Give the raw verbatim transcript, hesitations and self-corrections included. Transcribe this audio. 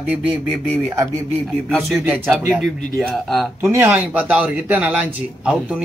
அப்படி இப்படி இப்படி இப்படி அப்படி இப்படி இப்படி இப்படி ஸ்வீட் ஆயிடுச்சு. அப்படி இப்படி இப்படி ஆ. துணியை வாங்கி பார்த்தா அவர்கிட்ட நல்லா இருந்துச்சு. அவர் துணி.